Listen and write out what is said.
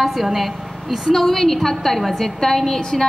ますよね。椅子の上に立ったりは絶対にしな